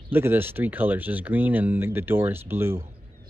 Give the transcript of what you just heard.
Look at this, three colors. There's green and the door is blue.